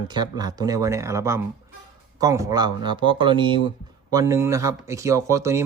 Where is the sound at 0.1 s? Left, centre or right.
Centre.